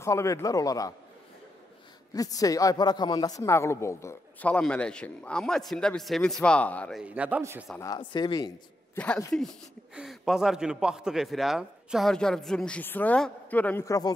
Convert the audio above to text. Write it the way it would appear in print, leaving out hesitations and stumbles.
Xalı verdilər onlara. Lisey Aypara komandası məğlub oldu. Salam əleykum. Amma içimdə bir sevinç var. Nə danışırsan ha? Sevinç. Gəldik. Bazar günü baxdıq efirə. Səhər gəlib düzülmüşük sıraya. Görürəm mikrofon.